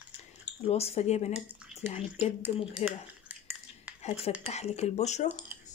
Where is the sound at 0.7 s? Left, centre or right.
Left.